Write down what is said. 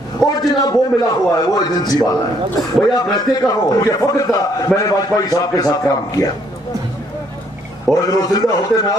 और जनाब वो मिला हुआ है, वो एजेंसी वाला है। भाई आप रहते कहाँ हो? मुझे फख्र था, मैंने वाजपेयी साहब के साथ काम किया, और अगर वो जिंदा होते मैं।